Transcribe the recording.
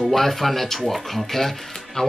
Wi-Fi network. Okay, I